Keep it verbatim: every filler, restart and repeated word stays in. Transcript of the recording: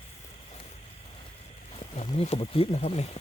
แบบนี้ก็บจิตนะครับนี่